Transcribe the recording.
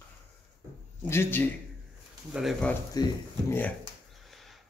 GG dalle parti mie.